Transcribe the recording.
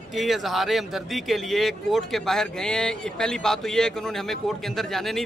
की इजहार हमदर्दी के लिए कोर्ट के बाहर गए हैं। ये पहली बात तो ये है कि उन्होंने हमें कोर्ट के अंदर जाने नहीं।